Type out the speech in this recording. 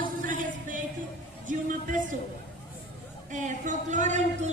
A respeito de uma pessoa. Folclore é um